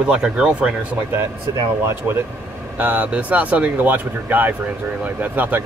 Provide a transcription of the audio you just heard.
With like a girlfriend or something like that. Sit down and watch with it. But it's not something to watch with your guy friends or anything like that. It's not that.